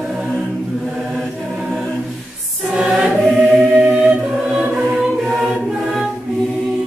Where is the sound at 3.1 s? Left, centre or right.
Centre.